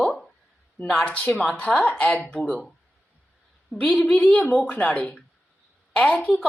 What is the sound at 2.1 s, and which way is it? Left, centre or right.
Speech, centre.